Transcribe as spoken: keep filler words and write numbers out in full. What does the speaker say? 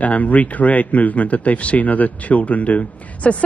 um, recreate movement that they've seen other children do. So.